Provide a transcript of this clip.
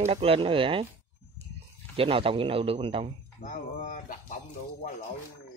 Đất lên nó rồi ấy. Chỗ nào trồng chỗ nào được mình trồng. Đặt bọng đồ qua lộ.